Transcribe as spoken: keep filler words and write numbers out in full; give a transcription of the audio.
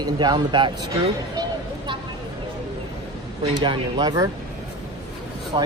Tighten down the back screw. Bring down your lever. Slide.